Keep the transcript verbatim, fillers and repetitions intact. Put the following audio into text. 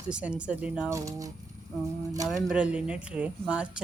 ಸೆನ್ಸಲ್ಲಿ ನಾವು ನವೆಂಬರಲ್ಲಿ ನೆಟ್ಟರೆ ಮಾರ್ಚ್.